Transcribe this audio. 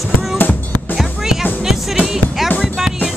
Group, every ethnicity, everybody is.